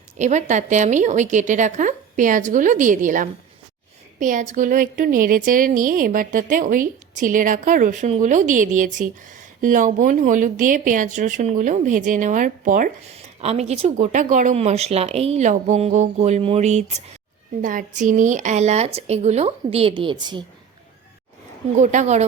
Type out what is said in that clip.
এবার তাতে আমি ওই কেটে রাখা পেঁয়াজগুলো দিয়ে দিলাম। পেঁয়াজগুলো একটু নেড়ে চেড়ে নিয়ে এবার তাতে ওই ছিলে রাখা রসুনগুলোও দিয়ে দিয়েছি। লবণ হলুদ দিয়ে পেঁয়াজ রসুনগুলো ভেজে নেওয়ার পর আমি কিছু গোটা গরম মশলা, এই লবঙ্গ, গোলমরিচ, দারচিনি, এলাচ এগুলো দিয়ে দিয়েছি। গোটা গরম।